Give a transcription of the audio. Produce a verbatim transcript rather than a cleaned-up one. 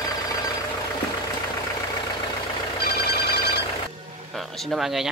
À, xin lỗi mọi người nhé.